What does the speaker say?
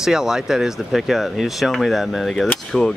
See how light that is to pick up. He was showing me that a minute ago. This is cool,